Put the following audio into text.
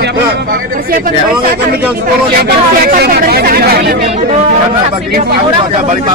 Persiapan pemeriksaan hari ini. Karena bagi kami keluarga Balikpapan.